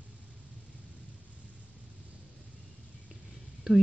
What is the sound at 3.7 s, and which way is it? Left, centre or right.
Speech, centre.